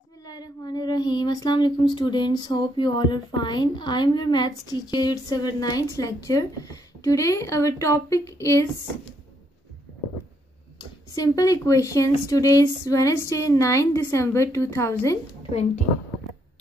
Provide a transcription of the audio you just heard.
Bismillahirrahmanirrahim. Assalamu alaikum students. Hope you all are fine. I am your maths teacher. It's our ninth lecture. Today our topic is simple equations. Today is Wednesday, 9 December 2020.